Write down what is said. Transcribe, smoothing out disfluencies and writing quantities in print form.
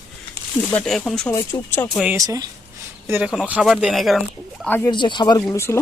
But এখন সবাই চুপচাপ হয়ে গেছে। এদের এখনো খাবার দেয় না, কারণ আগের যে খাবারগুলো ছিল।